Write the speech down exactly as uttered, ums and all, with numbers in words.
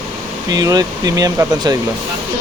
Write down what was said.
Pure premium কাতান শাড়িগুলো।